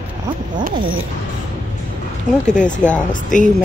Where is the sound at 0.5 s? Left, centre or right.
Right.